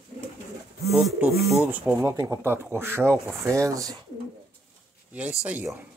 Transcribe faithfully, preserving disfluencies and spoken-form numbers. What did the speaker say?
Todo, todo, todo. Os pombos não tem contato com o chão, com fezes. E é isso aí, ó.